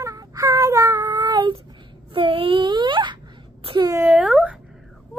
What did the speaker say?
Hi guys! 3, 2,